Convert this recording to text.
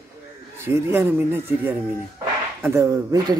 சரியான மீன்னா சரியான மீன். அந்த வெயிட்.